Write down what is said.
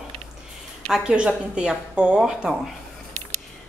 Aqui eu já pintei a porta, ó.